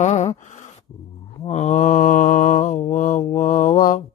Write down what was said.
Ooh, ah, wah, wah, wah.